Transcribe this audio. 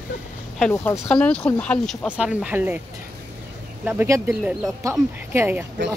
حلو خالص. خلينا ندخل المحل نشوف أسعار المحلات. لا بجد الطقم حكاية.